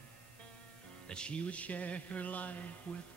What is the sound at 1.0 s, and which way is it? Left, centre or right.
Music, left.